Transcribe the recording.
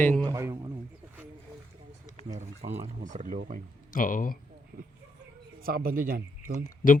Saka yung ano, meron pang ano, overlooking. Oo. Sa kabanda dyan? Doon? Doon.